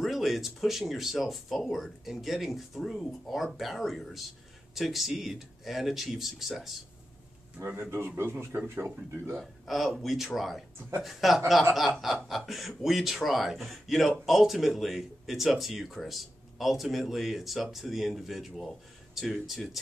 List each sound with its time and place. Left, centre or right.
0.0 s speech: centre
2.8 s speech: centre
7.9 s a man's voice: right
9.4 s speech: centre